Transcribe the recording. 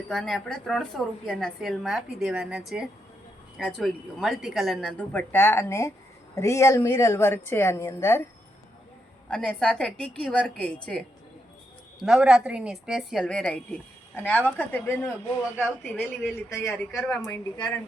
તો આને આપણે 300 રૂપિયાના સેલમાં આપી દેવાના છે. આ જોઈ લ્યો, મલ્ટી કલરના દુપટ્ટા અને real mirror work છે આની અંદર અને સાથે ટીકી વર્ક એ છે. નવરાત્રિની સ્પેશિયલ વેરાયટી. અને આ વખતે બહેનોએ બહુ અગાઉથી વહેલી વહેલી તૈયારી કરવા માંડી, કારણ